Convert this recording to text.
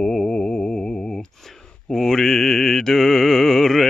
우리들의.